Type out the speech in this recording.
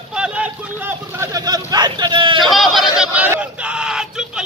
కొల్లాపూర్ రాజా గారు వెంటనే.